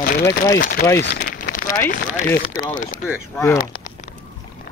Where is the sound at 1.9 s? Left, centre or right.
Left.